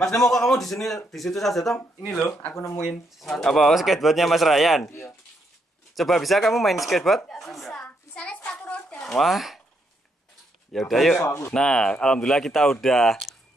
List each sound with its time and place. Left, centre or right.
0.0 s speech: centre
2.5 s speech: left
2.8 s speech: centre
5.9 s a woman's voice: centre
8.5 s a sound: left
9.2 s speech: centre
10.7 s speech: centre